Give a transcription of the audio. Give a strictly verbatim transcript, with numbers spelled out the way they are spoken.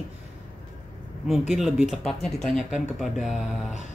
Mungkin lebih tepatnya ditanyakan kepada.